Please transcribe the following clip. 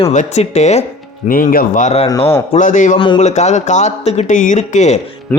வச்சுட்டு நீங்கள் வரணும். குலதெய்வம் உங்களுக்காக காத்துக்கிட்டு இருக்கு.